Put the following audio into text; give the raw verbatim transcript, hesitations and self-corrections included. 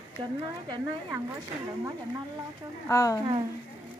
Cho nó cho nó hàng có xin lỗi mới cho nó lo cho. Ờ.